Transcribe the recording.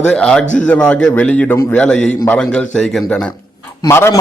ஆக்சிஜனாக வெளியிடும் வேலையை மரங்கள் செய்கின்றன. மரம்.